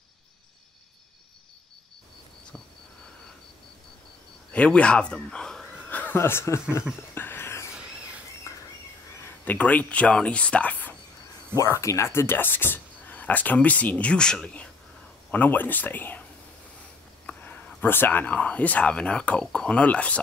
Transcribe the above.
So here we have them. The Great Journey staff working at the desks, as can be seen usually on a Wednesday. Rosanna is having her coke on her left side.